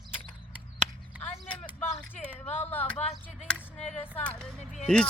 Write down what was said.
Annem bahçe, valla bahçede hiç neresi ne bir yere Hiç.